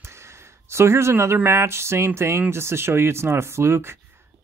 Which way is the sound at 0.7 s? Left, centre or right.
Right.